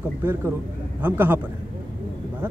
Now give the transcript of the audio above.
Compare करो, हम कहाँ पर हैं? भारत।